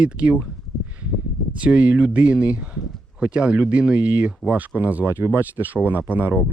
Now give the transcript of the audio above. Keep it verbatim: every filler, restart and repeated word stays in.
Свідків цієї людини. Хоча людиною її важко назвати. Ви бачите, що вона понароблювала.